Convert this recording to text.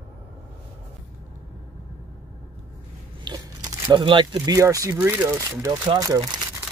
Nothing like the BRC burritos from Del Taco.